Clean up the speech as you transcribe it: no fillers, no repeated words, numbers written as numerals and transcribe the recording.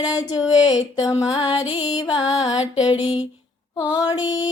જુએ તમારી વાટડી. હોળી.